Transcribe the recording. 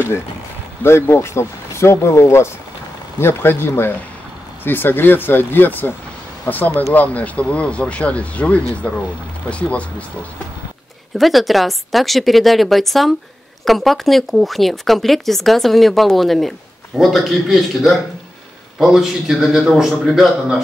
Дай Бог, чтобы все было у вас необходимое. И согреться, одеться. А самое главное, чтобы вы возвращались живыми и здоровыми. Спаси вас Христос. В этот раз также передали бойцам компактные кухни в комплекте с газовыми баллонами. Вот такие печки, да? Получите для того, чтобы ребята наши.